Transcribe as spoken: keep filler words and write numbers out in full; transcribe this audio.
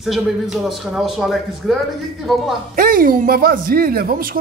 Sejam bem-vindos ao nosso canal, eu sou Alex Granig e vamos lá. Em uma vasilha, vamos